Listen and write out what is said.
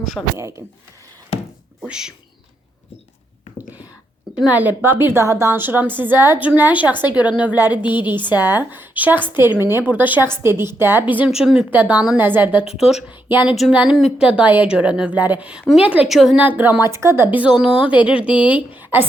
Yəqin. Uş. Deməli, bir daha danışıram sizə. Cümlənin şəxsə görə növləri deyiriksə, şəxs termini burada şəxs dedikdə bizim üçün mübtədanı nəzərdə tutur. Yəni cümlənin mübtədaya görə növləri. Ümumiyyətlə köhnə qrammatikada biz onu verirdik.